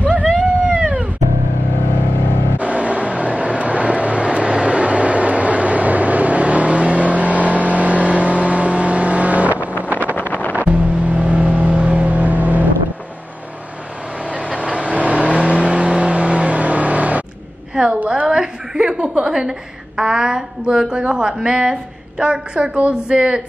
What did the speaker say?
Woohoo! Hello everyone. I look like a hot mess. Dark circles, zits.